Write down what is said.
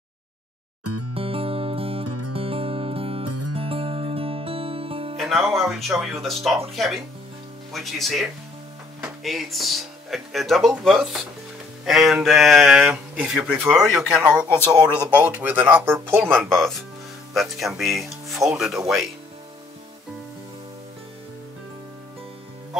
And now I will show you the starboard cabin, which is here. It's a double berth, and if you prefer, you can also order the boat with an upper Pullman berth that can be folded away.